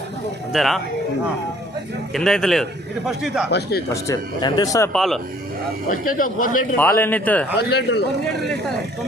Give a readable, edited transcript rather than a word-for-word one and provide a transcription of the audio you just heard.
అంతేనా? కింద అయితే లేదు. ఇది ఫస్ట్ ఈత. ఫస్ట్. ఫస్ట్ ఎంత ఇస్తుంది పాలు? ఫస్ట్ అయితే ఒక 10 లీటర్లు. పాలు ఎన్ని ఇస్తుంది? 10 లీటర్లు.